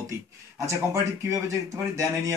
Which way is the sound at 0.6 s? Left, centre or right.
Right.